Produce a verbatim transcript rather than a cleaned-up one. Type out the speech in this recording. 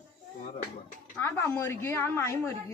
তোমার আব্বা? আর বা মরি গিয়ে, আর মাই মরি গিয়ে।